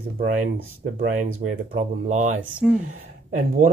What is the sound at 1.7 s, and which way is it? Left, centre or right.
Speech, right.